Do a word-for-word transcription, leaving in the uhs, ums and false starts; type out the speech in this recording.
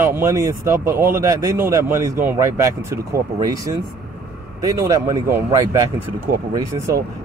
Out money and stuff, but all of that, they know that money's going right back into the corporations. They know that money going right back into the corporation. So